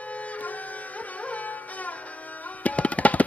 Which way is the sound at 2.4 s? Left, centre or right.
Left.